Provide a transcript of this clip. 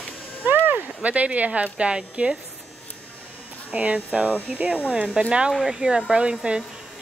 But they did have got gifts. And so he did win. But now we're here at Burlington.